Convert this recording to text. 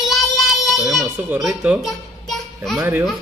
Le ponemos su gorrito de Mario.